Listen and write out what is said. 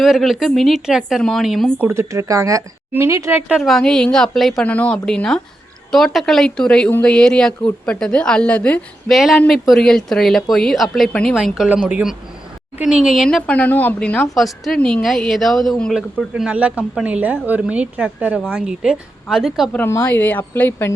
இவர்களுக்கு mini tractor மானியமும் கொடுத்துட்ருக்காங்க. Mini tractor வாங்க எங்கே அப்ளை பண்ணணும் அப்படின்னா, தோட்டக்கலைத்துறை உங்கள் ஏரியாவுக்கு உட்பட்டது அல்லது வேளாண்மை பொறியியல் துறையில் போய் அப்ளை பண்ணி வாங்கிக்கொள்ள முடியும். இதுக்கு நீங்கள் என்ன பண்ணணும் அப்படின்னா, ஃபஸ்ட்டு நீங்கள் ஏதாவது உங்களுக்கு நல்ல கம்பெனியில் ஒரு மினி டிராக்டரை வாங்கிட்டு அதுக்கப்புறமா இதை அப்ளை பண்ணி.